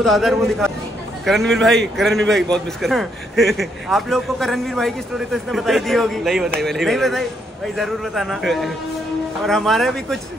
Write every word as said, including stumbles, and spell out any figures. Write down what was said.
दादर वो दिखा। करणवीर भाई, करणवीर भाई बहुत मिस कर। आप लोग को करणवीर भाई की स्टोरी तो इसने बताई दी होगी। नहीं बताई, नहीं नहीं बताई भाई, जरूर बताना। और हमारे भी कुछ।